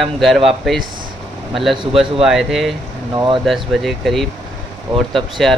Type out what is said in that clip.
हम घर वापस, मतलब सुबह सुबह आए थे 9-10 बजे करीब, और तब से।